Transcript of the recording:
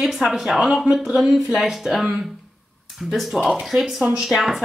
Krebs habe ich ja auch noch mit drin. Vielleicht bist du auch Krebs vom Sternzeichen.